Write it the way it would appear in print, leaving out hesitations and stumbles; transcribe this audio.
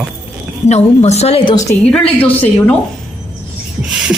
ನಾವು ಮಸಾಲೆ ದೋಸೆ, ಈರುಳ್ಳಿ ದೋಸೆ, ಯುನೋ.